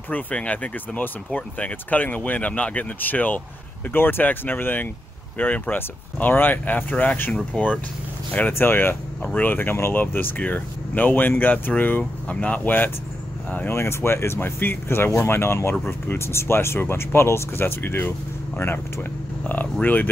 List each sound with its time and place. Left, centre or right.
0.1 s speech: centre
13.7 s speech: left